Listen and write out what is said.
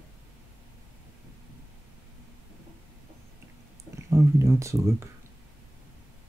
Mal wieder zurück.